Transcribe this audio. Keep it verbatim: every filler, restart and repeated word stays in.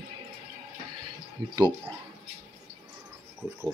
えっと、これ。